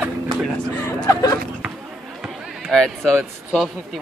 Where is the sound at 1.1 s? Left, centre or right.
Left.